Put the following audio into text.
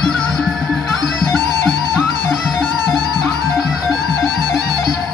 (no speech)